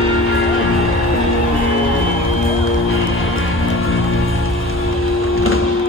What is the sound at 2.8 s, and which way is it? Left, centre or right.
Music, left.